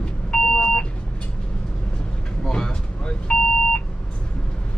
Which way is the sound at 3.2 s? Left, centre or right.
Left.